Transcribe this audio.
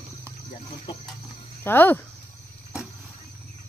ຢ້ານຝົນຕົກ. ເອີ.